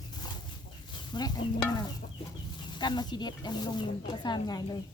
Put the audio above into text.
บ่ได้อันนี้มันน่ะกันมาสิเด็ดอันลงกระซามใหญ่เลย